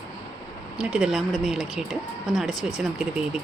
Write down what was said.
എന്നിട്ട് ഇതെല്ലാം കൂടെ ഒന്ന് ഇളക്കിയിട്ട് ഒന്ന് അടച്ച് വെച്ച് നമുക്കിത് വേവിക്കാം.